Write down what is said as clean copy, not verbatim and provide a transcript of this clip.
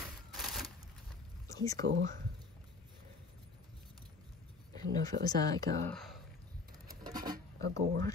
He's cool. I don't know if it was like a gourd.